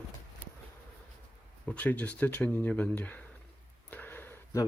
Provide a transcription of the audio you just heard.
Bo przyjdzie styczeń i nie będzie. Dobra.